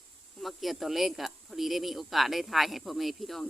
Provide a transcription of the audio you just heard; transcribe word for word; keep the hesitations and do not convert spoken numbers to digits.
มาเกี่ยวตอนแรกก็พอดีได้มีโอกาสได้ถ่ายให้พ่อแม่พี่น้อง